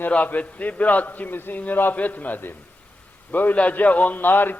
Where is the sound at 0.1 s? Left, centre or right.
Left.